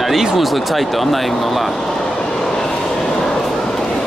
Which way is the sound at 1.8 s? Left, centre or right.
Centre.